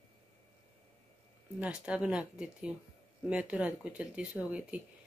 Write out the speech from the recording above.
नाश्ता बना के देती हूँ। मैं तो रात को जल्दी सो गई थी।